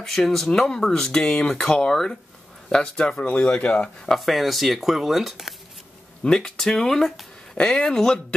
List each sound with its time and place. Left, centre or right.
0.0 s speech: centre
4.1 s speech: centre
6.2 s speech: centre